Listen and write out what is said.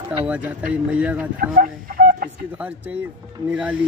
हुआ जाता है। ये मैया का धाम है, इसकी तो हर चीज़ निराली।